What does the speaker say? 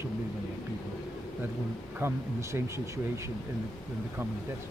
Million of people that will come in the same situation in the coming decades.